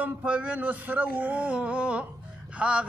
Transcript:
په وینو سره وو. هغه.